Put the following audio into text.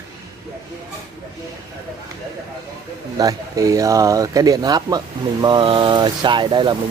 Đây thì cái điện áp á, mình mà xài đây là mình.